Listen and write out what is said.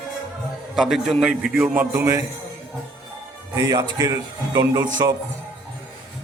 তাদের জন্য এই ভিডিওর মাধ্যমে এই আজকের দণ্ড উৎসব।